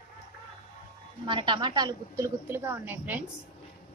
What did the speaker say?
మన టమాటాలు గుత్తులు గుత్తులుగా ఉన్నాయి ఫ్రెండ్స్.